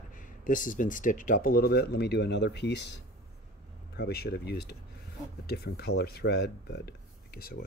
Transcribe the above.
This has been stitched up a little bit. Let me do another piece. Probably should have used a different color thread, but I guess I